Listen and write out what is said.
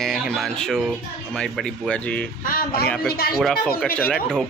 हिमांशु, हमारी बड़ी बुआ जी, और यहाँ पे पूरा फोकस चल रहा है।